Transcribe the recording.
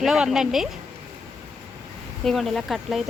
Kilo 100 అండి. ఇదిగోండి ఇలా కట్టలు అయితే.